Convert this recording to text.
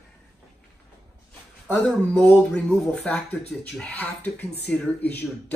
Other mold removal factors that you have to consider is your